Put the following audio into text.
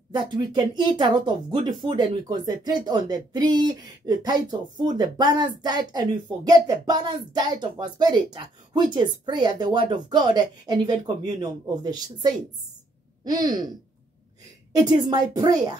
That we can eat a lot of good food and we concentrate on the three types of food, the balanced diet, and we forget the balanced diet of our spirit, which is prayer, the word of God, and even communion of the saints. It is my prayer.